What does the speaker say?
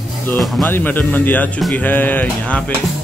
तो हमारी मटन मंदी आ चुकी है यहाँ पे।